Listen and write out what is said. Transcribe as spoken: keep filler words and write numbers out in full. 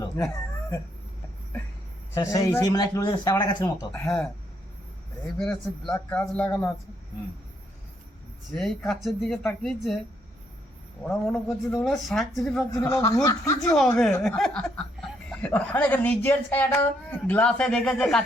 সে- সেই সেই মানে কি বলছে, শ্যাওড়া গাছের মতো। হ্যাঁ, এইবারে হচ্ছে ব্ল্যাক কাজ লাগানো আছে। হুম। যেই কাচের দিকে তাকিয়েছে, ওরা মনে করছে তোমরা শাকচুরি ফাকচুরি বা ভূত কিছু হবে। অনেক নিজের ছায়াটা গ্লাসে দেখেছে।